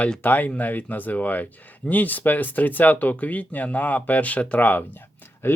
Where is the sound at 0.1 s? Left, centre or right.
Centre.